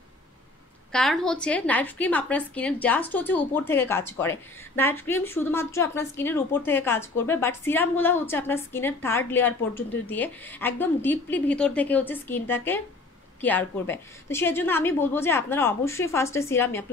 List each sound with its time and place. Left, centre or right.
0.9 s a woman's voice: centre